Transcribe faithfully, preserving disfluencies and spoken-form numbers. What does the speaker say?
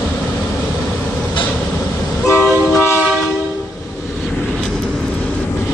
(no speech)